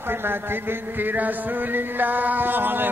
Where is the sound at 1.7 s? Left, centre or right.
Right.